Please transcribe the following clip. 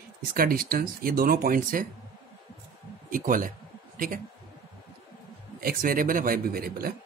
इसका डिस्टेंस ये दोनों पॉइंट से इक्वल है, ठीक है। एक्स वेरिएबल है, वाई भी वेरिएबल है।